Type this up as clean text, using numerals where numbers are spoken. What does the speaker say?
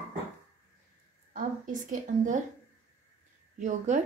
अब इसके अंदर योगर्ट।